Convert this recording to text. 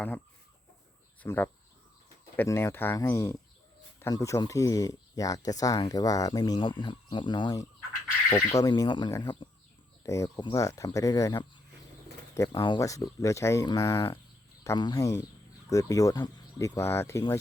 นะครับ สำหรับ เป็นแนวทางให้ ท่านผู้ชมที่อยากจะสร้างแต่ว่าไม่มีงบนะครับงบน้อย ผมก็ไม่มีงบเหมือนกันครับ แต่ผมก็ทำไปเรื่อยๆนะครับ เก็บเอาวัสดุเหลือใช้มาทำให้เกิดประโยชน์ครับ ดีกว่าทิ้งไว้